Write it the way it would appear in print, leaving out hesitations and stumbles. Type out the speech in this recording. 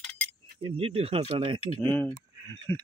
ఏం నీట్గా వస్తున్నాయి.